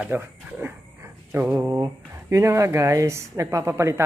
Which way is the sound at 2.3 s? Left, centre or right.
Right.